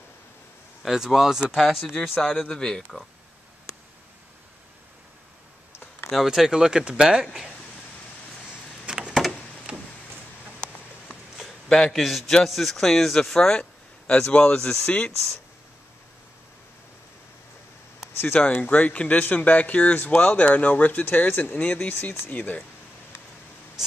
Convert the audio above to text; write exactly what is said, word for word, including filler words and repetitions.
as well as the passenger side of the vehicle. Now we'll take a look at the back. Back is just as clean as the front, as well as the seats. Seats are in great condition back here as well. There are no rips or tears in any of these seats either.